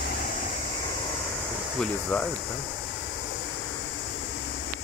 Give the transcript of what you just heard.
Вот вылезают, да?